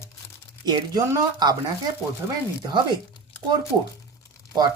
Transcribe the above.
এর জন্য আপনাকে প্রথমে নিতে হবে কর্পূর।